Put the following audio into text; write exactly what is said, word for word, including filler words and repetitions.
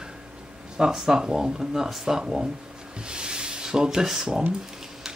That's that one, and that's that one. So this one.